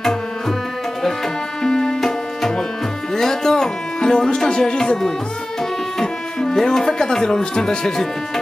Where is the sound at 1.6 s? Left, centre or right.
Centre.